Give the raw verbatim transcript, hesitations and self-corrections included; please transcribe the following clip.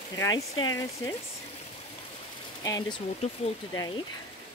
Rice terraces and this waterfall today.